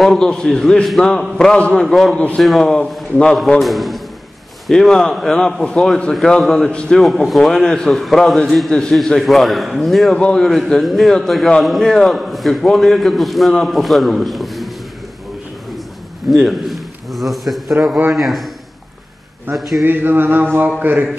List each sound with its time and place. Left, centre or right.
0.0 s a man's voice: centre
1.9 s a man's voice: centre
2.1 s a man's voice: centre
7.0 s a man's voice: centre
16.3 s a man's voice: centre
19.5 s a man's voice: centre
19.8 s a sound: right